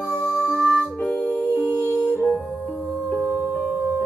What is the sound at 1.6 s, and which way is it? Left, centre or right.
Music, right.